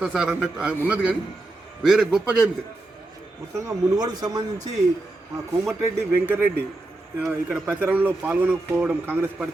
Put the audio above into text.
Sir అన్నట్టు ఉన్నది. కానీ వేరే గొప్పగా ఏం లేదు. మొత్తంగా మునుగోడుకు సంబంధించి కోమటిరెడ్డి వెంకటరెడ్డి ఇక్కడ ప్రచారంలో పాల్గొనకపోవడం కాంగ్రెస్ పార్టీ.